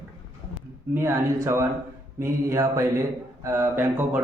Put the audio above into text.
मी अनिल चव्हाण. मी ह्या पहिले bank of.